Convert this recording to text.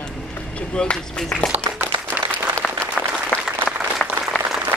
To grow this business.